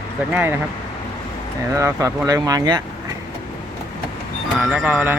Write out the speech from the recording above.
จะง่ายนะครับ เนี่ยแล้วเราสอดพวงมาลัยลงมาอย่างเงี้ย แล้วก็เวลา